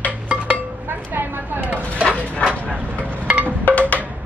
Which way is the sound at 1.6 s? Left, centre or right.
Right.